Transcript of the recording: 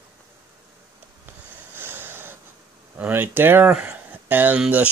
Right there. And the